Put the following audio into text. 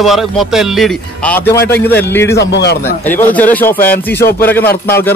വേറെ മൊത്തം LED. ആദ്യമായിട്ടാണ് ഇങ്ങനെ LED സംഭവം കാണുന്നത്. ഇനിയിപ്പോ ചെറിയ ഷോപ്പ്, ഫാൻസി ഷോപ്പുകളൊക്കെ നടത്തുന്ന ആൾക്കാർ.